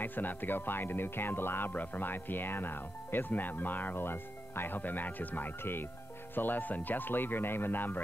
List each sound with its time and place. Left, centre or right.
0.0 s speech: left